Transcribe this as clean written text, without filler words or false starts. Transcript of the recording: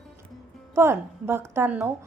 पण भक्तांनो,